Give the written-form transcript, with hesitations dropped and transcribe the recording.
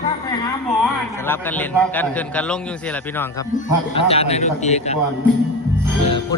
ไปหาหมอ สลับกันเล่นกันขึ้นกันลงอยู่สิล่ะพี่น้องครับ อาจารย์ในดนตรีกัน ผู้